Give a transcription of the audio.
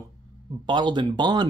Bottled in Bond.